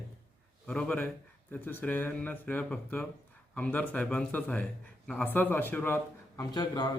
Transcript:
बरोबर आहे. त्याचं श्रेयांना श्रेय फक्त आमदार साहेबांचंच आहे आणि असाच आशीर्वाद आमच्या.